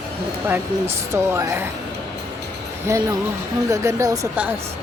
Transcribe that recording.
Department store. Yan o. Ang gaganda o sa taas.